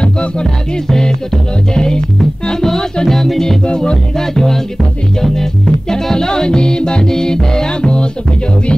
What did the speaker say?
Koko dagi seko tolojei. Amoso nyamini go wuod ga jwangi posi jonge. Jakalo nyimba ni be amoso pijo.